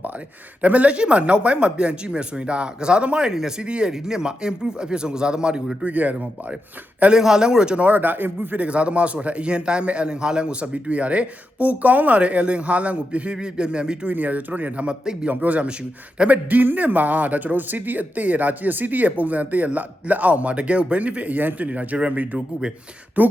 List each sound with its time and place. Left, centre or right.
0.6 s a man's voice: right
5.8 s speech: right
7.1 s a man's voice: centre
7.9 s speech: right
8.6 s a man's voice: right
14.1 s a man's voice: right
16.5 s speech: right